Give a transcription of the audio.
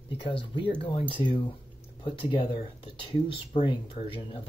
Because we are going to put together the two-spring version of